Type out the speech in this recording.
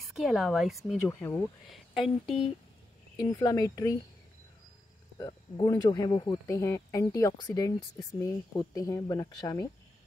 इसके अलावा इसमें जो है वो एंटी इन्फ्लामेटरी गुण जो हैं वो होते हैं, एंटीऑक्सीडेंट्स इसमें होते हैं बनक्शा में।